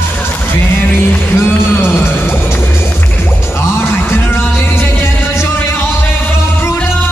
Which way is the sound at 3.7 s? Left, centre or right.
Left.